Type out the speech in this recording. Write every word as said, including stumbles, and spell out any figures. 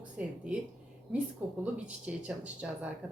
Sevdiği mis kokulu bir çiçeği çalışacağız arkadaşlar.